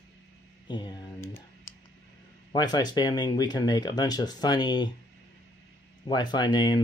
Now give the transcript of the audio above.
And Wi-Fi spamming, we can make a bunch of funny Wi-Fi names.